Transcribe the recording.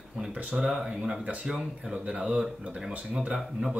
Una impresora en una habitación, el ordenador lo tenemos en otra, no.